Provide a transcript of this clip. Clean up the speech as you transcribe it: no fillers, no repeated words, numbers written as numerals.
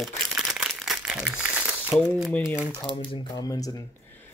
Has so many uncommons and commons, and